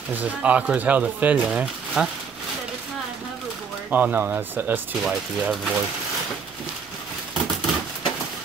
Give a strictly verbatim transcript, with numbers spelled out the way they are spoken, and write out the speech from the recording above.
This is awkward as hell to fit in there. Huh? But it's not a hoverboard. Oh no, that's that's too light to be a hoverboard.